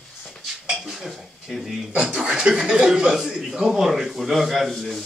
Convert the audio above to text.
A tu jefe. Qué lindo. A tu jefe. ¿Y cómo reculó acá el